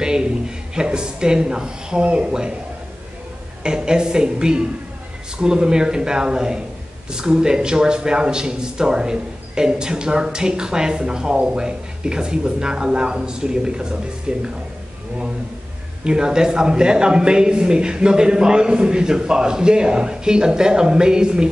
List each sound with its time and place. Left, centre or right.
0.0 s a man's voice: centre
3.6 s a man's voice: centre
16.0 s a man's voice: centre